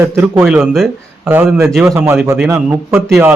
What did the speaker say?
திருக்கோயில் வந்து, அதாவது இந்த ஜீவசமாதி பார்த்தீங்கன்னா 36